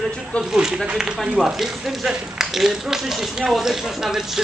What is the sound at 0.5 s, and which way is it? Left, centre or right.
Speech, centre.